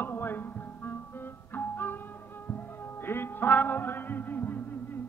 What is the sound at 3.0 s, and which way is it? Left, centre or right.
Music, left.